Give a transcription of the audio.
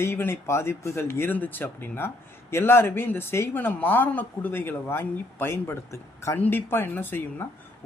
செய்வினை பாதிப்புகள் இருந்துச்சு அப்படின்னா எல்லாருமே இந்த செய்வன மாரண குடுவைகளை வாங்கி பயன்படுத்துங்க. கண்டிப்பாக என்ன செய்யும்னா